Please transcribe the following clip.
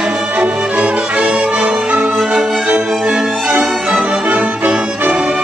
(no speech)